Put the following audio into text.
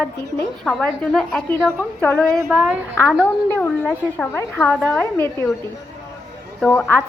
জিত নেই, সবার জন্য একই রকম। চলো এবার আনন্দে উল্লাসে সবাই খাওয়া দাওয়ায় মেতে উঠি। তো আজ।